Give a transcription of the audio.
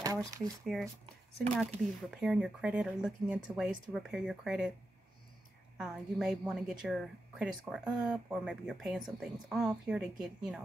Hours, please, Spirit. Some of y'all could be repairing your credit or looking into ways to repair your credit. You may want to get your credit score up, or maybe you're paying some things off here to get, you know,